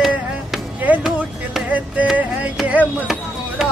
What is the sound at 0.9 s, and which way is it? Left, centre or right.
Music, centre.